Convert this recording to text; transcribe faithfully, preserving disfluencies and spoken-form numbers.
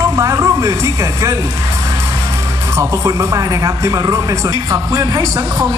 ร่วมไม้ร่วมมือที่เกิดขึ้น ขอบพระคุณมากๆนะครับที่มาร่วมเป็นส่วนที่ขับเคลื่อนให้สังคม